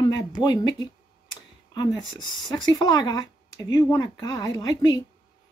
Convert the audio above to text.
I'm that boy Mickey. I'm that sexy fly guy. If you want a guy like me,